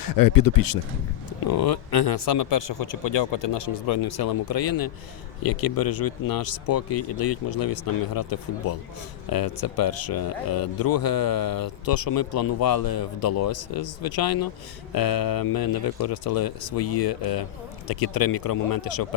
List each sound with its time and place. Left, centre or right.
0.0 s speech: left